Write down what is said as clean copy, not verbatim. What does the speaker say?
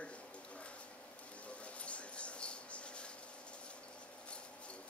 ての僕は水のタンクの細工探してます。